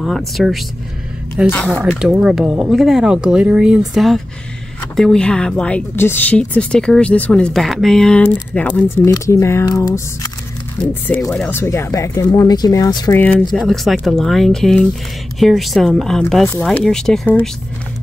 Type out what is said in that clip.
Monsters. Those are adorable. Look at that, all glittery and stuff. Then we have like just sheets of stickers. This one is Batman. That one's Mickey Mouse. Let's see what else we got back there. More Mickey Mouse friends. That looks like the Lion King. Here's some Buzz Lightyear stickers.